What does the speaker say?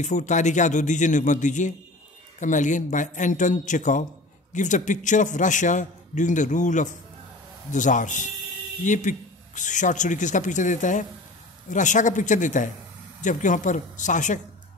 4 तारीख याद हो दीजिए, नहीं मत दीजिए। Chameleon by Anton Chekhov gives the picture of Russia during the rule of the Tsars. ये शॉर्ट स्टोरी किसका पिक्चर देता है? रशिया का पिक्चर देता है, जबकि वहाँ पर शासक।